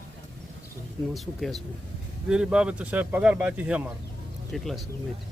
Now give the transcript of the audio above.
નું શું કહેશો? ડેરી બાબતે સાહેબ, પગાર બાકી છે અમારો. કેટલા સમયથી?